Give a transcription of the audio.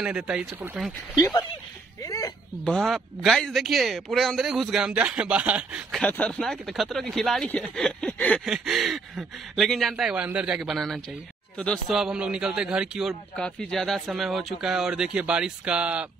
नहीं देता ये चप्पल पहन। ये बाप गाइस देखिए पूरे अंदर ही घुस गए, हम जाए बाहर। खतरनाक तो खतरों के खिलाड़ी है। लेकिन जानता है वो अंदर जाके बनाना चाहिए। तो दोस्तों अब हम लोग निकलते हैं घर की ओर, काफी ज्यादा समय हो चुका है और देखिए बारिश का।